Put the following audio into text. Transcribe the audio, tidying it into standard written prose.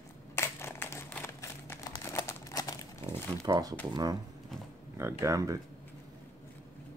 Almost impossible now. Got Gambit.